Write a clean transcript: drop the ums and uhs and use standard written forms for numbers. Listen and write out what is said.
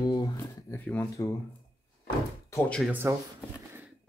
If you want to torture yourself.